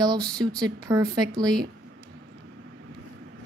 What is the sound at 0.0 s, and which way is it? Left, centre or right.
Speech, centre.